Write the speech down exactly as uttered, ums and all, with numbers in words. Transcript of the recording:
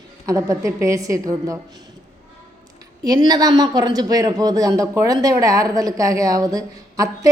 அதை பற்றி பேசிகிட்டு இருந்தோம். என்னதாம்மா குறைஞ்சி போயிட போகுது, அந்த குழந்தையோட ஆறுதலுக்காகயாவது அத்தை.